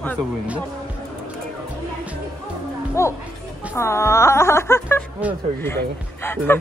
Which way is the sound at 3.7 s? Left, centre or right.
Left.